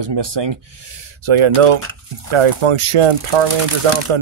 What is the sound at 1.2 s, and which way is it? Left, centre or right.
Speech, right.